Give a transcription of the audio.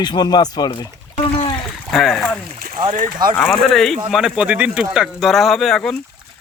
20 মণ মাছ পড়বে। হ্যাঁ, আমাদের এই মানে প্রতিদিন টুকটাক ধরা হবে এখন।